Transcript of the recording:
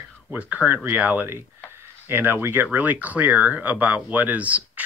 with current reality. And we get really clear about what is